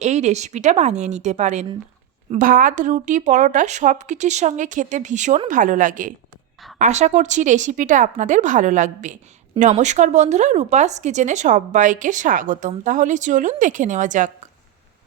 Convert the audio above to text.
এই রেসিপিটা বানিয়ে নিতে পারেন। ভাত, রুটি, পরোটা সব কিছুর সঙ্গে খেতে ভীষণ ভালো লাগে। আশা করছি রেসিপিটা আপনাদের ভালো লাগবে। নমস্কার বন্ধুরা, রূপাস কিচেনে সবাইকে স্বাগতম। তাহলে চলুন দেখে নেওয়া যাক।